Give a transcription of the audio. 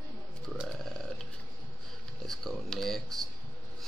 Brad. Let's go next.